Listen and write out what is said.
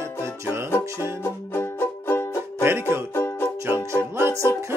At the junction. Petticoat Junction. Lots of